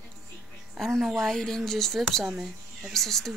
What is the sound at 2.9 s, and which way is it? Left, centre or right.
Speech, centre.